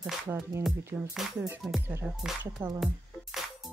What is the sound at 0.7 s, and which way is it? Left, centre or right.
Speech, right.